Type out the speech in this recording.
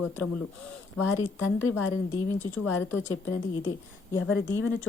గోత్రములు. వారి తండ్రి వారిని దీవించుచు వారితో చెప్పినది ఇదే: ఎవరి దీవెన.